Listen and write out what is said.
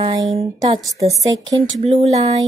Touch the second blue line.